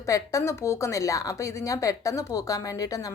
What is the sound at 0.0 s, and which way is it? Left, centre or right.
A woman's voice, left.